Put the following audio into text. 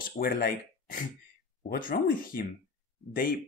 Were like, what's wrong with him? They